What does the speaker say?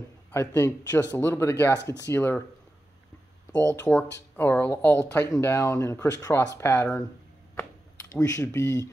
I think just a little bit of gasket sealer, all torqued or all tightened down in a crisscross pattern, we should be